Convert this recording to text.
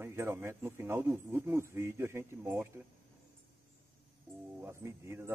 Geralmente no final dos últimos vídeos a gente mostra as medidas.